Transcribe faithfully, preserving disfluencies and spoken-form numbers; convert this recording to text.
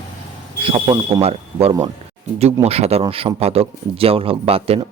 স্বপন কুমার বর্মন, যুগ্ম সাধারণ সম্পাদক জিয়াউল হক বাতেন।